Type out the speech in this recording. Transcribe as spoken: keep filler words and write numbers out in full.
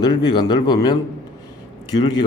넓이가 넓으면 기울기가.